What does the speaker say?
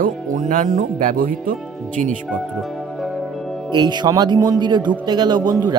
অন্যান্য ব্যবহৃত জিনিসপত্র। এই সমাধি মন্দিরে ঢুকতে গেলেও বন্ধুরা।